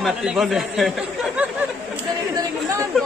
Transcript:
মাতিব।